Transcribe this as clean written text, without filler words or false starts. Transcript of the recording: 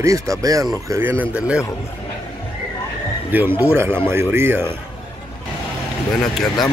Turistas, vean los que vienen de lejos, de Honduras la mayoría. Bueno, aquí andamos.